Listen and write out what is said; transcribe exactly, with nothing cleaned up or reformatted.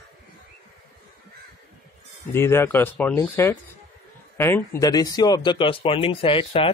These are corresponding sides, and the ratio of the corresponding sides are.